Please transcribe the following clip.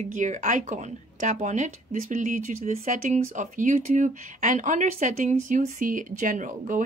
Gear icon. Tap on it. This will lead you to the settings of YouTube, and under settings you'll see general. Go